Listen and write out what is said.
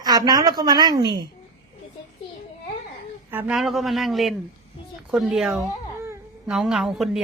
อาบน้ำแล้วก็มานั่งนี่ คือเซ็กซี่แท้ อาบน้ำแล้วก็มานั่งเล่น คนเดียว เหงาเหงาๆคนเดียว